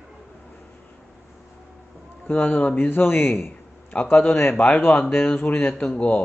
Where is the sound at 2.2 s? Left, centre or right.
Left.